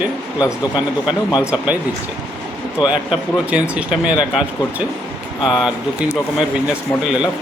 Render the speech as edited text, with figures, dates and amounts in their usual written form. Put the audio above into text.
Plus দোকানে দোকানেও মাল সাপ্লাই দিচ্ছে। তো একটা পুরো চেন সিস্টেমে এরা কাজ করছে, আর দু তিন রকমের বিজনেস মডেল এরা।